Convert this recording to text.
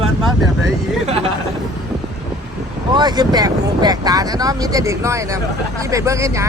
มันมาแบบไหนอีก โอ้ย คือแปลกหูแปลกตาแท้เนาะ มีแต่เด็กน้อยนะ นี่ไปเบิ่งเฮ็ดหยั